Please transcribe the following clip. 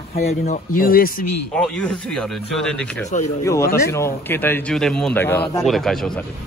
流行りの USB。あ、USB ある。充電できる。そう、いろいろ。要は私の携帯充電問題がここで解消される。